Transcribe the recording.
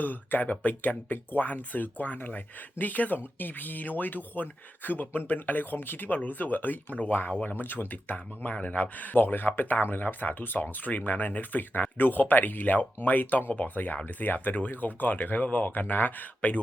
กลายแบบไปกันไปกว้านซื้อกว้านอะไร นี่แค่2 EP นะเว้ยทุกคน คือแบบมันเป็นอะไรความคิดที่แบบเรารู้สึกว่าเอ้ยมันว้าวอะแล้วมันชวนติดตามมากๆเลยนะครับ บอกเลยครับไปตามเลยนะครับ สาธุ2 stream นะใน Netflix นะ ดูครบ 8 EP แล้วไม่ต้องมาบอกสยามเดี๋ยวสยามจะดูให้ครบก่อนเดี๋ยวค่อยมาบอกกันนะ ไปดู